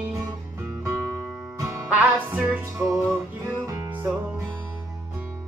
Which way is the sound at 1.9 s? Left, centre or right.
Centre.